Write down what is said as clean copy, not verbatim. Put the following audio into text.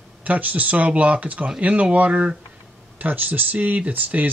Touch the soil block, it's gone in the water. Touch the seed, it stays.